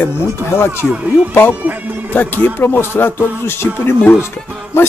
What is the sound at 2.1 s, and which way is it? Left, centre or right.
Speech, left.